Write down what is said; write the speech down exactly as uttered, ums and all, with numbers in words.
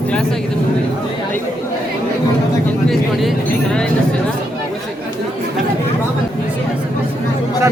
Class ಆಗಿದೆ movie. Encourage ಮಾಡಿ ಕನ್ನಡ ಇಂಡಸ್ಟ್ರಿನ ಉಳಿಸಿ.